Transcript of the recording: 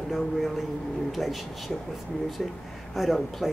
No really relationship with music. I don't play.